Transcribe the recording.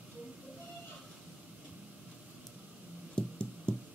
(no speech)